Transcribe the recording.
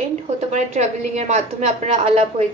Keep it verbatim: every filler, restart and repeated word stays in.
হতে পারে ট্রাভেলিং এর মাধ্যমে আপনারা আলাপ হয়েছে।